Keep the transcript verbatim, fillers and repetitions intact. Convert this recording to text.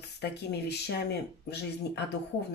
С такими вещами в жизни, о духовной.